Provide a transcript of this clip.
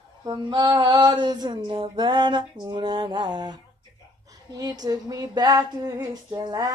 But my heart is in Havana, ooh, na, na. He took me back to East Atlanta.